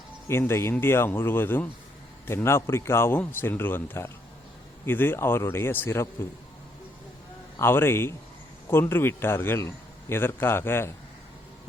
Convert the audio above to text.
இந்த இந்தியா முழுவதும் தென்னாப்பிரிக்காவும் சென்று வந்தார். இது அவருடைய சிறப்பு. அவரை கொன்றுவிட்டார்கள். எதற்காக?